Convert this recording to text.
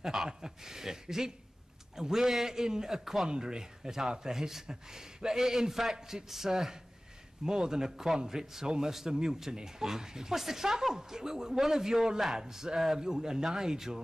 Ah, yeah. You see, we're in a quandary at our place. In fact, it's more than a quandary, it's almost a mutiny. What's the trouble? One of your lads, Nigel.